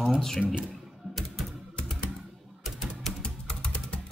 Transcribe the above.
Streamlit.